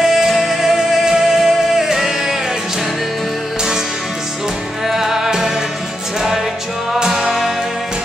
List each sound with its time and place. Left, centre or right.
0.0 s music: centre
4.8 s music: centre
7.0 s music: centre